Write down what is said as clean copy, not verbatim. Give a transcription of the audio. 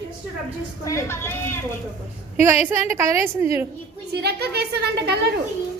ఇక వేస్తుందంటే కలర్ వేస్తుంది చూడు. సిరక్కకి వేస్తుందంట కలరు.